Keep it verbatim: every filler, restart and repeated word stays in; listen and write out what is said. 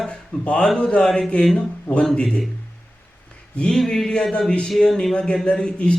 ಪಾಲುದಾರಿಕೆಯನ್ನು ಹೊಂದಿದೆ. ಈ ವಿಡಿಯೋದ ವಿಷಯ ನಿಮಗೆಲ್ಲರಿಗೂ ಇಷ್ಟ.